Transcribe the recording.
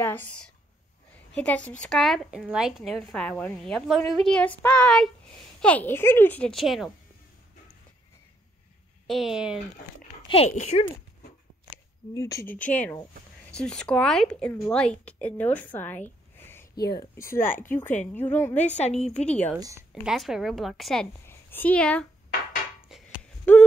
Us. Hit that subscribe and like, notify when we upload new videos. Bye! Hey, if you're new to the channel, subscribe and like and notify you so that you don't miss any videos. And that's what Roblox said. See ya!